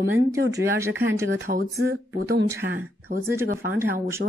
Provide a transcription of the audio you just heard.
我们就主要是看这个投资不动产，投资这个房产50。